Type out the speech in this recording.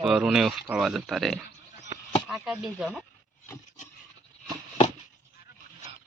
વરુણે ઉપાડવા જતા રે. આ બે જણ.